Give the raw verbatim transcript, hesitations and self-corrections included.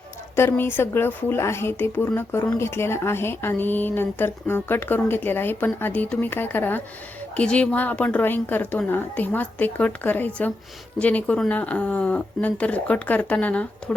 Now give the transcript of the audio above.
तर मी सगळं फूल आहे ते पूर्ण करून घेतलेलं आहे आणि नंतर कट करून घेतलेलं आहे. पण आधी तुम्ही काय करा की जेव्हा आपण ड्रॉइंग करतो ना तेव्हाच ते कट करायचं, जेणेकरून ना नंतर कट करताना ना थोडं.